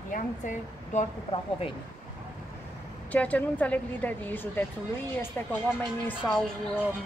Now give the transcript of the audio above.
Alianțe doar cu prahovenii. Ceea ce nu înțeleg liderii județului este că oamenii s-au